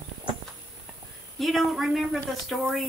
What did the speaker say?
You don't remember the story?